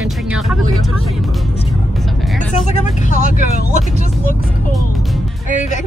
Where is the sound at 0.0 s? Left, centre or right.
Centre.